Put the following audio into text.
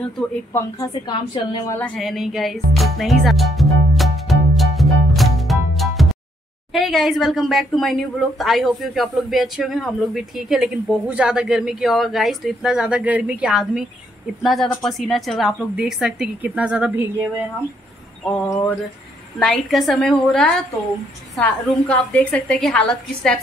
तो एक पंखा से काम चलने वाला है नहीं गाइस, इतना ही। Hey guys, welcome back to my new blog. तो I hope you कि आप लोग भी अच्छे होंगे, हम लोग भी ठीक है। लेकिन बहुत ज़्यादा गर्मी की और गाइस, तो इतना ज़्यादा गर्मी कि आदमी इतना ज़्यादा पसीना चल रहा है, आप लोग देख सकते हैं कि कितना ज़्यादा भीगे हुए हैं हम। और नाइट का समय हो रहा है तो रूम का आप देख सकते हैं कि हालत किस टाइप।